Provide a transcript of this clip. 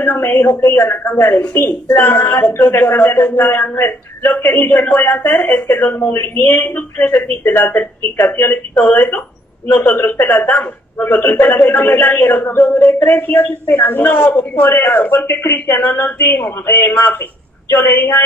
No me dijo que iban a cambiar el PIN. Claro, que yo no tenía. Lo que sí se puede hacer es que los movimientos que necesites, las certificaciones y todo eso, nosotros te las damos. Nosotros te las no me la dieron? Yo duré 3 días esperando. No, por eso, porque Cristian no nos dijo, Mafe. Yo le dije a